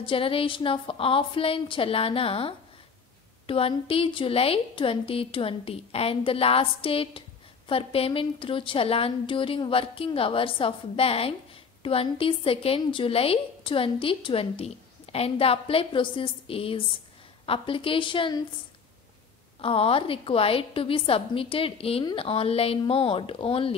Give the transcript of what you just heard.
Generation of offline chalana 20 July 2020 and the last date for payment through challan during working hours of bank 22nd July 2020. And the apply process is applications are required to be submitted in online mode only.